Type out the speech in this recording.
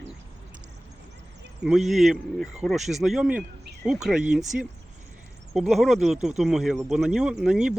Мої хороші знайомі, українці, облагородили ту могилу, бо на ній.